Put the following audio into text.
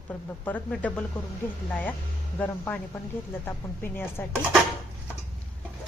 परत मी डबल करून घेतला या. गरम पाणी पण घेतलं तर आपण पिण्यासाठी.